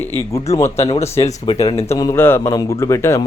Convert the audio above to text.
ఈ గుడ్లు మొత్తాన్ని కూడా సేల్స్కి పెట్టారండి. ఇంతకుముందు కూడా మనం గుడ్లు పెట్టాం.